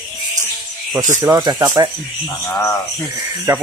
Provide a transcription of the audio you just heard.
Bos Susilo udah capek. Tanggal. Udah.